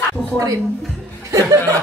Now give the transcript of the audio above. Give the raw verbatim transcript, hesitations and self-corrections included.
ทุกคน